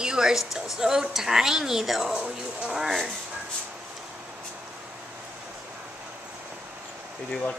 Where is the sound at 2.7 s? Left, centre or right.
Centre.